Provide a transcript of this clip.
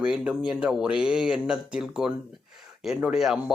வேண்டும் என்ற ஒரே எண்ணத்தில் என்னுடைய.